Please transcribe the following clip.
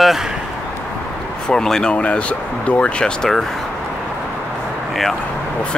Formerly known as Dorchester. Yeah, we'll